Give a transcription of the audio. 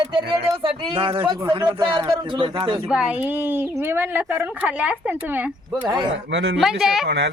त्या रेडिओसाठी बघ सगळं तयार करून ठेवलं तिथं. बाई, मी म्हणलं करून खाल्ले असते ना तुम्ही. बघ हाय. म्हणून मी मिसळ खाऊन आलो.